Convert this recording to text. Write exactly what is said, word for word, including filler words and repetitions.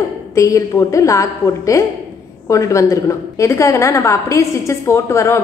தையல் போட்டு லாக் போட்டுட்டு கொண்டுட்டு வந்திருக்கணும். எதுக்காகனா நம்ம அப்படியே ஸ்டிச்சஸ் போட்டு வரோம்.